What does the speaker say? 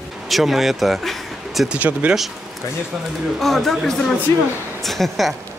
Че мы это? Ты что-то берешь? Конечно, наберет. А, да, презервативы.